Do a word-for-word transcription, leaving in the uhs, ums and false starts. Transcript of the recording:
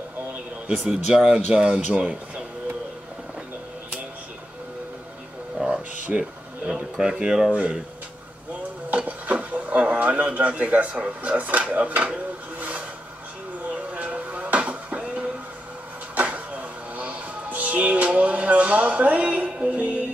It's the John John joint. Oh shit. I got the crackhead already. Uh, I know Jonathan got something, uh, something up here. She won't have my baby.